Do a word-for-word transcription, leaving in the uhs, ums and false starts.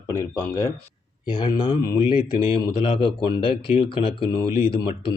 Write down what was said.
பண்ணியிருப்பாங்க. ஏன்னா முல்லை திணையை முதலாக கொண்ட கீழ்கணக்கு நூல் இது மட்டும்.